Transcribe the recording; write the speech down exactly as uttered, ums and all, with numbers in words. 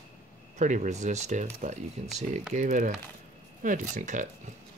Pretty resistive, but you can see it gave it a, a decent cut.